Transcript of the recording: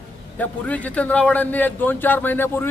त्यापूर्वी जितेंद्र आव्हाडांनी एक 2-4 महिन्यापूर्वी.